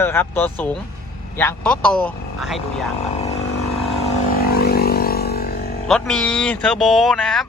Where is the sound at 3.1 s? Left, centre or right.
Centre.